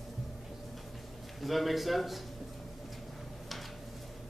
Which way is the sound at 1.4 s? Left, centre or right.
Centre.